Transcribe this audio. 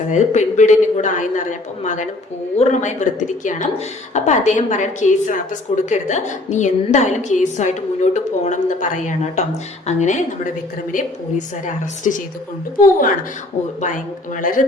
അതായത് പെൺപീഡനം കൂടെ ആയെന്ന് അറിഞ്ഞപ്പോൾ മകൻ പൂർണ്ണമായും വെറുത്തിരിക്കുകയാണ്. അപ്പൊ അദ്ദേഹം പറയാൻ കേസ് വാപസ് കൊടുക്കരുത്, നീ എന്തായാലും കേസുമായിട്ട് മുന്നോട്ട് പോകണം എന്ന് പറയുകയാണ് കേട്ടോ. അങ്ങനെ നമ്മുടെ വിക്രമിനെ പോലീസുകാരെ അറസ്റ്റ് ചെയ്ത് കൊണ്ട് പോവുകയാണ്. വളരെ